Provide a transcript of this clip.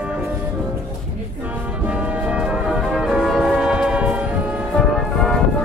(no speech)